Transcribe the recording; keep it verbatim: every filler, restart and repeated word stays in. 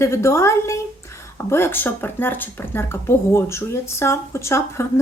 Індивідуальний, або якщо партнер чи партнерка погоджується хоча б.